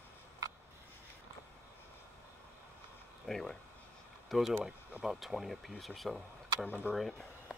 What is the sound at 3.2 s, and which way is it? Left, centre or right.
Speech, centre.